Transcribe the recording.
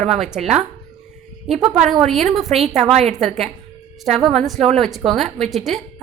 வச்சிடலாம். இப்போ பாருங்கள், ஒரு இரும்பு ஃப்ரை தவா எடுத்திருக்கேன். ஸ்டவ்வை வந்து ஸ்லோவில் வச்சுக்கோங்க. வச்சுட்டு